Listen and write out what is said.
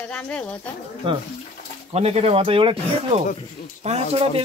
राम्रै हो त। कन्या केटा भए त एउटा ठिकै थियो, पाँचवटा।